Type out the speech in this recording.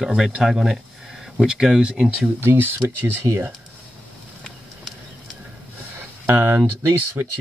Got a red tag on it, which goes into these switches here. And these switches